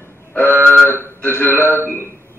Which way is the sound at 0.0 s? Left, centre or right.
Left.